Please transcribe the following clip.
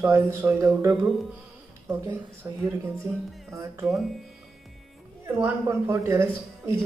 So I will show you the withdraw proof. Okay, so here you can see Tron and 1.4 TRX.